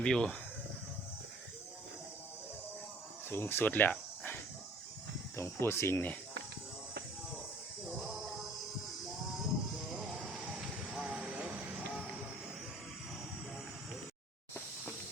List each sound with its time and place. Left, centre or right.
0.0 s speech: centre
3.2 s speech: left
5.4 s speech: left
7.9 s a sound: centre
9.9 s music: centre
10.4 s vehicle: centre
11.9 s music: centre